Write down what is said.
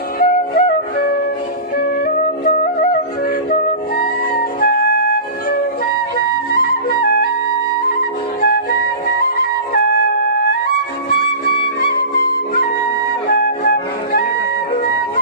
(no speech)